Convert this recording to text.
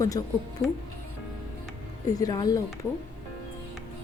కొంచెం ఉప్పు, ఇది రాళ్ళ ఉప్పు.